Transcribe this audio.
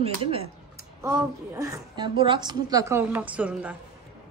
Değil mi? Olmuyor. Yani boraks mutlaka olmak zorunda.